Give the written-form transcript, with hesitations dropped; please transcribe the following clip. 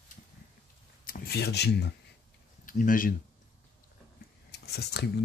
Virgin. Imagine. Ça stream.